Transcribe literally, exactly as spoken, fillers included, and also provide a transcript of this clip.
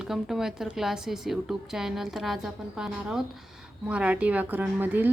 Welcome to Maitar Classes YouTube channel. तर आज आपण पाहणार आहोत मराठी व्याकरणमधील.